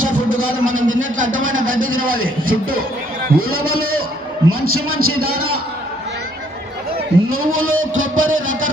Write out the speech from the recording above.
Food కాదు, మనం తిన్నట్లు అడ్డమైన గడ్డి తినవాలి ఫుడ్. ఉలవలు, మంచి మంచి దానా, నువ్వులు, కొబ్బరి.